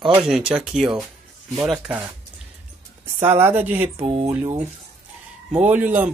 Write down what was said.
Ó, gente, aqui, ó. Bora cá. Salada de repolho, molho.